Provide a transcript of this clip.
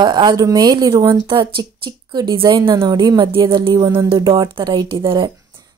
ಅದ್ರ ಮೇಲಿರುವಂಥ ಚಿಕ್ಕ ಚಿಕ್ಕ ಡಿಸೈನ್ನ ನೋಡಿ, ಮಧ್ಯದಲ್ಲಿ ಒಂದೊಂದು ಡಾಟ್ ಥರ ಇಟ್ಟಿದ್ದಾರೆ.